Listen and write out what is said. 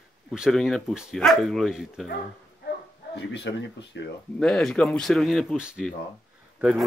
Už se do ní nepustí, to je důležité. No. Dřív by se do ní pustil, jo? Ne, říkám, už se do ní nepustí. No. To je důležité.